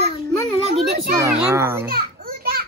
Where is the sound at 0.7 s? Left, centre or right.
Centre.